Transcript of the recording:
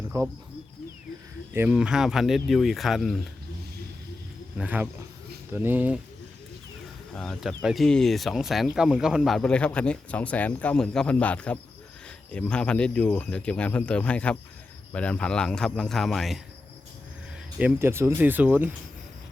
ครบ M 5000 SU อีกคันนะครับ ตัวนี้ จัดไปที่ 299,000 บาทไปเลยครับคันนี้ 299,000 บาทครับ M 5000 SU เดี๋ยวเก็บงานเพิ่มเติมให้ครับใบดันผันหลังครับหลังคาใหม่ M 7040